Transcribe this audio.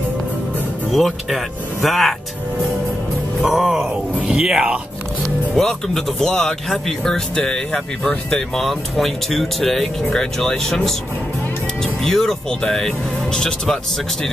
Look at that. Oh, yeah. Welcome to the vlog. Happy Earth Day. Happy birthday, Mom. 22 today. Congratulations. It's a beautiful day. It's just about 60